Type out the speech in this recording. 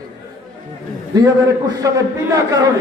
2021 সালে বিনা কারণে।